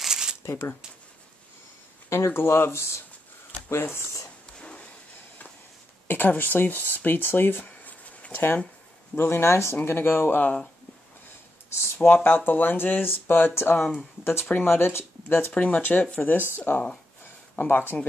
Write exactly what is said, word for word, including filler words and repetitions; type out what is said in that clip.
Paper. And your gloves with a cover sleeve, speed sleeve, tan. Really nice. I'm gonna go uh, swap out the lenses, but um, that's pretty much it. That's pretty much it for this uh, unboxing video.